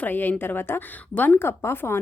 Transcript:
fry అయిన తర్వాత 1 cup of